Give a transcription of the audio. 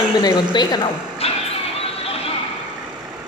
Bên này còn tết cả nào.